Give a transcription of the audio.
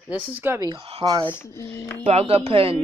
This is gonna be hard. But I'm gonna put in.